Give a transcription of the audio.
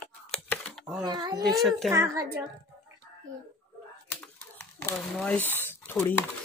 और देख सकते हैं, और नॉइस थोड़ी।